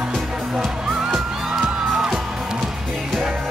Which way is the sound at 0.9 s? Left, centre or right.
Centre.